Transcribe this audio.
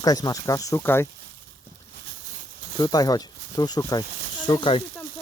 Szukaj, Smaczka, szukaj. Tutaj chodź, tu szukaj, szukaj.